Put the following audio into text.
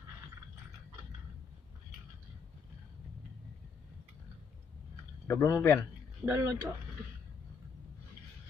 Udah belum, Pian? Udah lo, Cok.